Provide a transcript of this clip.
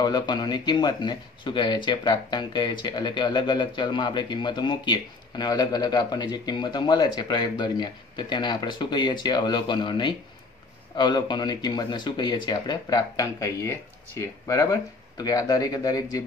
અવલોકનોની કિંમતને શું કહે છે? પ્રાપ્તાંક કહે છે. એટલે કે અલગ અલગ ચલમાં આપણે કિંમતો મૂકીએ અને અલગ અલગ આપણને જે કિંમતો મળે છે પ્રયોગ દરમિયાન, તો તેને આપણે શું કહીએ છીએ? અવલોકનોની કિંમતને શું કહીએ છીએ આપણે? પ્રાપ્તાંક કહીએ છીએ, બરાબર? તો કે આ દરેકે દરેક જે